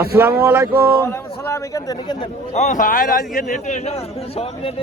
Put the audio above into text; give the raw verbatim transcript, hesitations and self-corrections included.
আসসালামু আলাইকুম। সালাম, এখান দেন, এখান দেন। ভাই, আজকে নেটে সব নেটে।